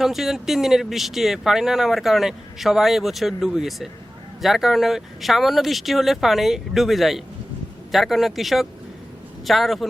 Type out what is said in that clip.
3 দিনের বৃষ্টি পানি না নামার কারণে সবাই এবছর ডুবে গেছে, যার কারণে সামান্য বৃষ্টি হলে পানি ডুবে যায়, যার কারণে কৃষক চারা রোপণ।